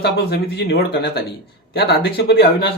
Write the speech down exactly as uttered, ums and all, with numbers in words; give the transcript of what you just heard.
व्यवस्थापन समितीची निवड करण्यात आली. त्यात अध्यक्षपदी अविनाश.